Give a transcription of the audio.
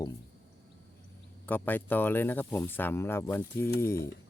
ก็ไปต่อเลยนะครับผมสำหรับวันที่